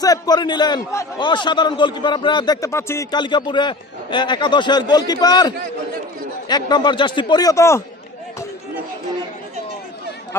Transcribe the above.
Save করে নিলেন। অসাধারণ গোলকিপার আপনারা দেখতে পাচ্ছি কালিকাপুরে একাদশের গোলকিপার, 1 নম্বর জার্সি পরিহত।